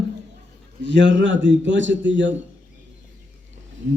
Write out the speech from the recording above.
Я радий бачити. Я.